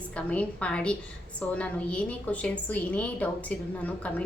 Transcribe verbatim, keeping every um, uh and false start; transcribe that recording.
Comment ಮಾಡಿ. So ನಾನು ಏನೇ ಕ್ವಶನ್ಸು, ಏನೇ ಡೌಟ್ಸ್ ಇದ್ರು ನಾನು ಕಮೆಂಟ್.